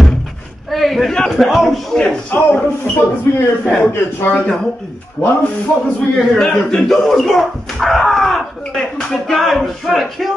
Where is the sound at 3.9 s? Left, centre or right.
Left.